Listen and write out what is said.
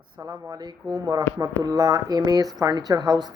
আসসালামু আলাইকুম রহমতুল্লাহ। MS furniture house.